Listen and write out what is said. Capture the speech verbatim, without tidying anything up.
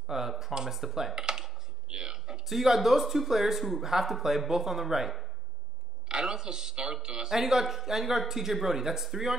Uh, promised to play. Yeah. So you got those two players who have to play, both on the right. I don't know if he'll start though. That's And you got and you got T J Brodie. That's three on.